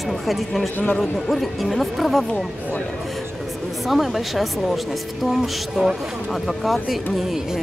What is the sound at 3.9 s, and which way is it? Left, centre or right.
A woman's voice, centre.